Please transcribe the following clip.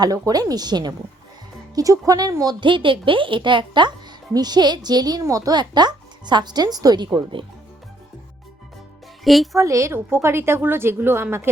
ভালো করে মিশিয়ে নেব। কিছুক্ষণের মধ্যেই দেখবে এটা একটা মিশে জেলির মতো একটা সাবস্টেন্স তৈরি করবে। এই ফলের উপকারিতাগুলো যেগুলো আমাকে